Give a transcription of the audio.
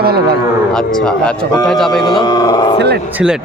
ভালো ভাই। আচ্ছা আচ্ছা, কোথায় যাবে এগুলো? সিলেট। সিলেট।